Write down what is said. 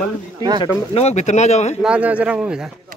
तीन सेटों नमक भीतर ना जाओ है। ना जाओ जरा वो।